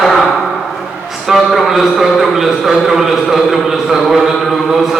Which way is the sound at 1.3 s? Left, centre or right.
Centre.